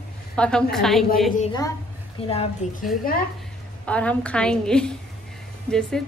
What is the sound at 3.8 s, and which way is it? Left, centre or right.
A woman's voice, centre.